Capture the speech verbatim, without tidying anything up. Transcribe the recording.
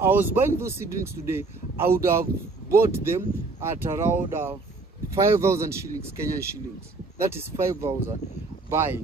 I was buying those seedlings today, I would have bought them at around uh, five thousand shillings, Kenyan shillings. That is five thousand buying.